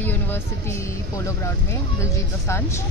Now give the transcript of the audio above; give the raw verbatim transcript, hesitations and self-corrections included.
University polo ground में दिलजीत दोसांझ।